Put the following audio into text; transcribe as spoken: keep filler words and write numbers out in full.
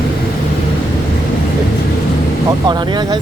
ออกออกทางนี้นะใช้